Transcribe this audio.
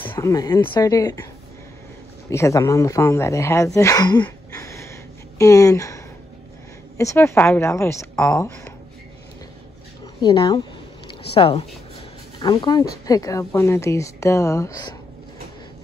I'm gonna insert it because I'm on the phone that it has it on. And it's for $5 off, you know. So I'm going to pick up one of these Doves.